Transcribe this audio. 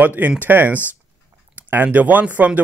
Intense, and the one from the